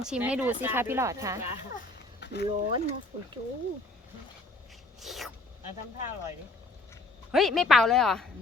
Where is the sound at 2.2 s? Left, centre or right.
Left.